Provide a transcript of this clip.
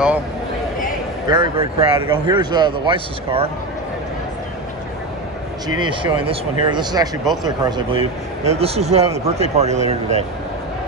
Very, very crowded. Oh, here's the Weiss's car. Jeannie is showing this one here. This is actually both their cars, I believe. This is having the birthday party later today.